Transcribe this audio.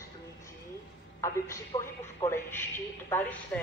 Cestující, aby při pohybu v kolejišti dbali své.